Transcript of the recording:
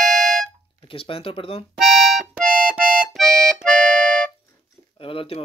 Aquí es para adentro, perdón. Ahí va la última.